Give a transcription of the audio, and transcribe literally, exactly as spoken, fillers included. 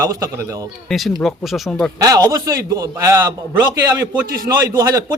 ব্যবস্থা করে দেওয়া হোক। নিয়েছেন ব্লক প্রশাসন বা? হ্যাঁ, অবশ্যই। দ- আহ, ব্লকে আমি পঁচিশ নয় দু হাজার।